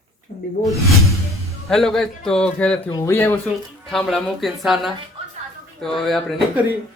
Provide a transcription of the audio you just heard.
ઠંડી બહુ. Hello guys, તો ઘરેથી હું વહી આવ્યો છું ઠામડા મૂકીને સાના. તો હવે આપણે નીકળી.